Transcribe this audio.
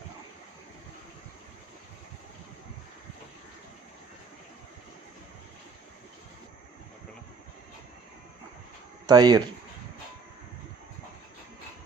தயிர்.